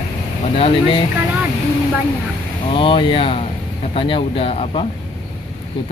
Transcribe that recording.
Padahal ini Kaladin banyak. Oh ya, katanya udah apa?